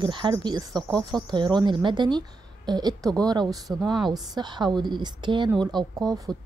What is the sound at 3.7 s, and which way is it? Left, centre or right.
Speech, centre.